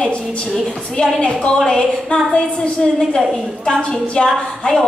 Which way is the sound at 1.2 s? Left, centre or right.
Left.